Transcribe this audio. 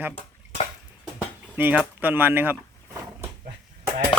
ครับ นี่ครับต้นมันนะครับ ไป